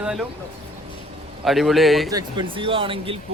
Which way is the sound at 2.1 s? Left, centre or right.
Centre.